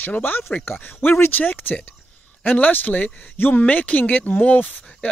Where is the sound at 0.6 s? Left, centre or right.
Left.